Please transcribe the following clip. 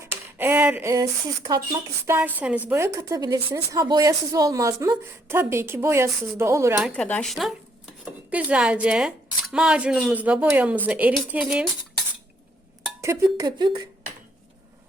Eğer siz katmak isterseniz boya katabilirsiniz. Ha, boyasız olmaz mı? Tabii ki boyasız da olur arkadaşlar. Güzelce macunumuzla boyamızı eritelim. Köpük köpük.